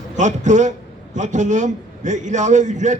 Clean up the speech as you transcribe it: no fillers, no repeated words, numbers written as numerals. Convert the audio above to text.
Katkı, katılım ve ilave ücret.